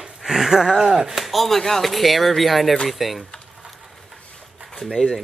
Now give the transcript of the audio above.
Oh my god. The camera behind everything. It's amazing.